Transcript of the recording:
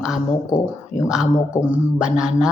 Amo ko, yung amo kong banana.